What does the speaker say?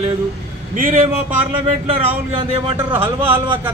లేదు. మీరేమో పార్లమెంట్లో రాహుల్ గాంధీ ఏమంటారు, హల్వా హల్వా.